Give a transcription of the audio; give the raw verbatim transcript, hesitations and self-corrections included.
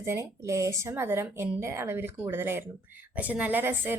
ഇതിന് ലേശം മധുരം എന്റെ അളവിൽ കൂടുതലായിരുന്നു. പക്ഷെ നല്ല രസമായിരുന്നു.